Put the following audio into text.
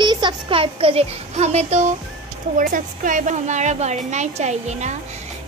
Subscribe करें, हमें तो थोड़ा सब्सक्राइबर हमारा बढ़ना ही चाहिए ना।